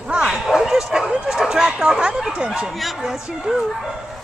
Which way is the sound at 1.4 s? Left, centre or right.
Centre.